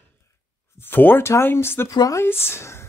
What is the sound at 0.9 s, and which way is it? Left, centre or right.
Speech, left.